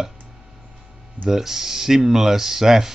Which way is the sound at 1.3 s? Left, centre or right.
Centre.